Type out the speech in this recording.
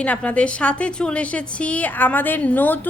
আপনাদের সাথে চলে এসেছি আমাদের নতুন।